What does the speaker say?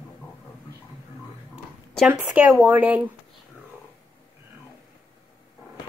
Jump scare warning.